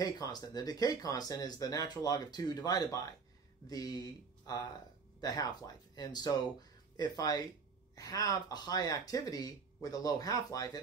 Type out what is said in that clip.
Constant. The decay constant is the natural log of 2 divided by the half-life. And so if I have a high activity with a low half-life, it